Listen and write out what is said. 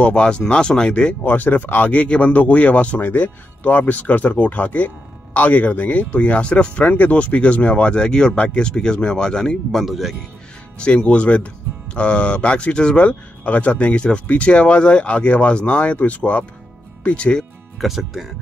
आवाज़ ना सुनाई दे और सिर्फ आगे के बंदों को ही आवाज़ सुनाई दे, तो आप इस कर्सर को उठा के आगे कर देंगे, तो यहाँ सिर्फ फ्रंट के दो स्पीकर्स में आवाज़ आएगी और बैक के स्पीकर्स में आवाज़ आनी बंद हो जाएगी। Same goes with back seats as well. अगर चाहते हैं कि सिर्फ पीछे आवाज़ आए, आगे आवाज़ ना आए, तो इसको आप पीछे कर सकते हैं।